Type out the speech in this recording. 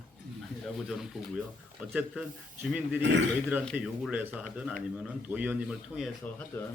아니라고 저는 보고요. 어쨌든 주민들이 저희들한테 요구를 해서 하든 아니면은 도의원님을 통해서 하든.